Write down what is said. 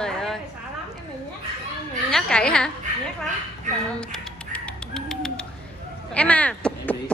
Trời ơi. Nhát cậy hả? Nhát lắm. Ừ. Em à.